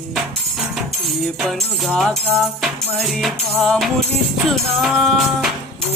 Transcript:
చేపనుగాక మరి పామునిచ్చునా?